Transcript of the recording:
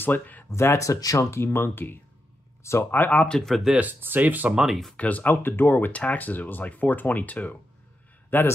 That's a chunky monkey. So I opted for this, save some money, because out the door with taxes, it was like $422. That is